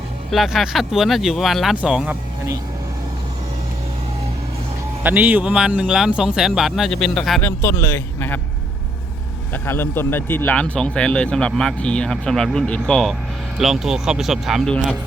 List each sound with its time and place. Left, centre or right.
0.3 s speech: centre
1.7 s speech: right
5.0 s speech: right
5.5 s speech: centre
7.4 s speech: left
9.5 s speech: left
10.5 s speech: centre
12.6 s speech: left
13.6 s speech: centre